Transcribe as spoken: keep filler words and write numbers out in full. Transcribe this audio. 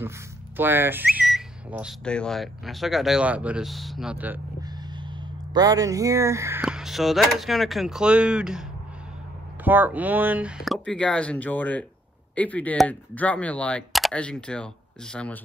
Flash. I lost daylight. I still got daylight, but it's not that bright in here. So that is gonna conclude part one. Hope you guys enjoyed it. If you did, drop me a like. As you can tell, it's the same.